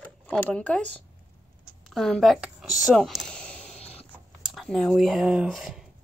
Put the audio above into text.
Hold on, guys. I'm back. So, now we have